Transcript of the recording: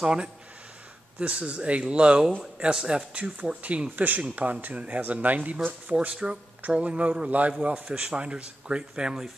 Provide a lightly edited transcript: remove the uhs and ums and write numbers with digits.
On it. This is a Lowe SF214 fishing pontoon. It has a 90 four-stroke trolling motor, live well, fish finders, great family.